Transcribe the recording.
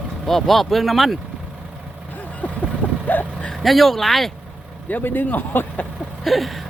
พ่อเปลืองน้ำมัน อย่าโยกหลาย เดี๋ยวไปดึงออก